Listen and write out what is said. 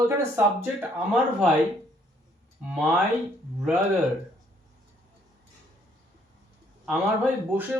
এখানে সাবজেক্ট আমার ভাই, my brother, আমার ভাই বসে।